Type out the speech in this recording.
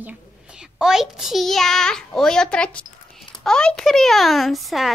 Oi, tia. Oi, outra tia. Oi, criança.